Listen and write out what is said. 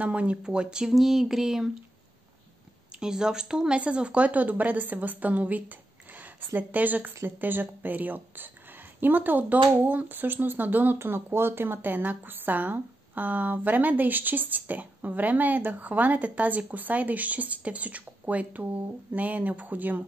На манипулативни игри. Изобщо месец, в който е добре да се възстановите след тежък период. Имате отдолу, всъщност на дъното на колодата имате една коса. Време е да изчистите. Време е да хванете тази коса и да изчистите всичко, което не е необходимо.